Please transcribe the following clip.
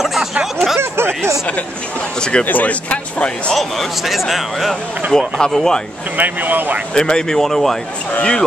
It's your catchphrase. That's a good point. Is it his catchphrase? Almost. It is now, yeah. What, have a wank? It made me want to wank. It made me want to wank. You